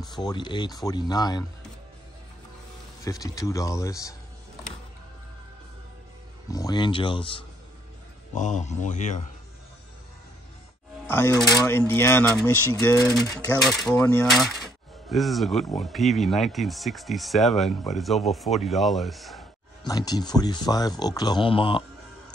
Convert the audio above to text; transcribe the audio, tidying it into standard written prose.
48, 49, $52. More angels. Wow, more here. Iowa, Indiana, Michigan, California. This is a good one. PV 1967, but it's over $40. 1945 Oklahoma.